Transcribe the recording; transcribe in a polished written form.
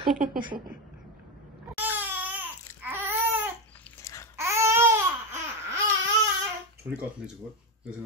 졸릴 것 같은데 지금.